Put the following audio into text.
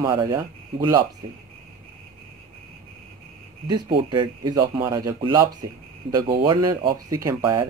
Maharaja Gulab Singh. This portrait is of Maharaja Gulab Singh, the governor of Sikh Empire